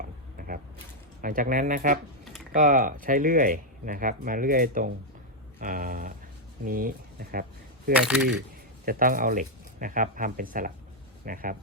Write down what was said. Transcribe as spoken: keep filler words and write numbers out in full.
นะครับ หลังจากนั้นนะครับก็ใช้เลื่อยนะครับ มาเลื่อยตรง นี้นะครับ เพื่อที่จะต้องเอาเหล็กนะครับทำเป็นสลักนะครับ